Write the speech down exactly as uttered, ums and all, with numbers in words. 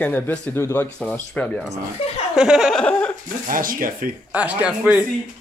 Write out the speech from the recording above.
Cannabis, c'est deux drogues qui se mélangent super bien ensemble. H café. H café.